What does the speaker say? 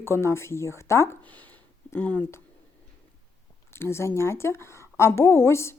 Виконав їх, так? От. Заняття. Або ось.